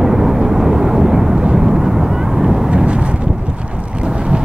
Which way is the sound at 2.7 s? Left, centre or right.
Right.